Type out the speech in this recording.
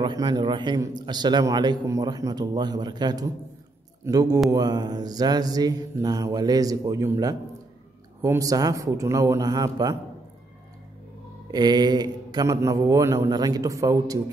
Rahmani Rahim. Assalamu alaikum warahmatullahi wabarakatuh. Ndugu wazazi na walezi kwa ujumla, huu msahafu tunaoona hapa kama tunavyoona una rangi tofauti.